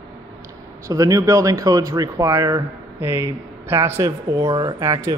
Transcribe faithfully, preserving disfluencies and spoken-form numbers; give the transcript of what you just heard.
So the new building codes require a passive or active